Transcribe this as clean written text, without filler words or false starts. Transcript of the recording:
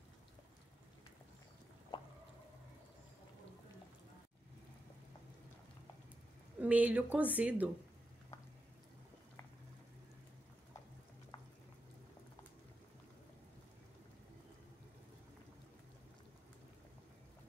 Milho cozido.